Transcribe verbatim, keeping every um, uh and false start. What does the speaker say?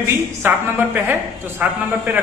भी सात नंबर पे है, तो सात नंबर पे।